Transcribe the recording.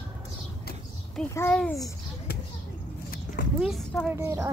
Because we started.